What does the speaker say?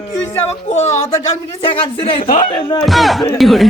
কি হইছে আমার কত গার্লফ্রেন্ড দেখাচ্ছে নাই। আরে না।